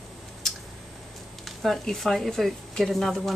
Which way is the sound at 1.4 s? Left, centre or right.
Centre.